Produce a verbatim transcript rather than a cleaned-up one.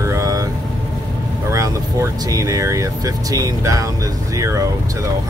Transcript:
Uh, around the fourteen area, fifteen down to zero to the Ohio.